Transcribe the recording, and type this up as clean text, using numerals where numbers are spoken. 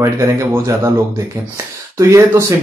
करें कि वो ज्यादा लोग देखें। तो ये तो।